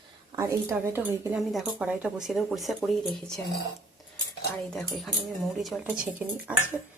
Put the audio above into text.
আর এই তরকারিটা হয়ে গেলে আমি দেখো কড়াইটা বসিয়ে দেবো, পরিষ্কার করেই রেখেছি আমি। আর এই দেখো এখানে আমি মৌরি জলটা ছেঁকে নিই। আজকে।